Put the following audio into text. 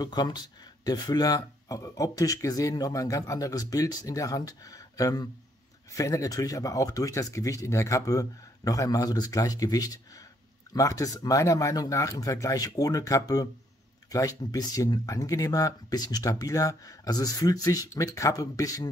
Bekommt der Füller optisch gesehen nochmal ein ganz anderes Bild in der Hand. Verändert natürlich aber auch durch das Gewicht in der Kappe noch einmal so das Gleichgewicht. Macht es meiner Meinung nach im Vergleich ohne Kappe vielleicht ein bisschen angenehmer, ein bisschen stabiler. Also es fühlt sich mit Kappe ein bisschen